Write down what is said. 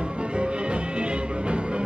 (no speech)